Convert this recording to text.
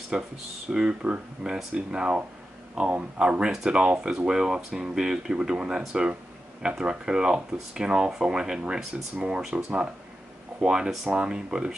Stuff is super messy. Now, I rinsed it off as well. I've seen videos of people doing that, so after I cut it off, the skin off, I went ahead and rinsed it some more, so it's not quite as slimy, but there's